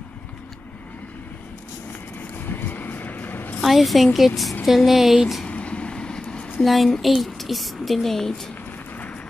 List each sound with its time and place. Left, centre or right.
2.4 s vehicle: left
3.6 s speech: centre
5.5 s train: left
6.6 s speech: centre